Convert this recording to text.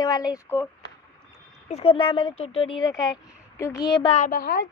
वाले इसको। इसका नाम मैंने चुटुड़ी रखा है क्योंकि ये बार बार हर।